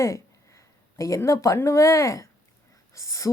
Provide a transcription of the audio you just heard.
நான் என்ன பண்ணுவேன்?